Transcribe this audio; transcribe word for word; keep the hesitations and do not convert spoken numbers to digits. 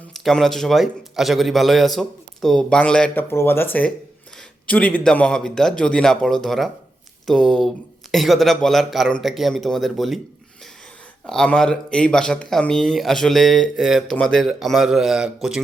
কেমন আছো সবাই? আশা করি ভালোই আছো। তো বাংলায় একটা প্রবাদ আছে, চুরিবিদ্যা মহাবিদ্যা, যদি না পড়ো ধরা। তো এই কথাটা বলার কারণটা কি আমি তোমাদের বলি। আমার এই বাসাতে আমি আসলে তোমাদের আমার কোচিং।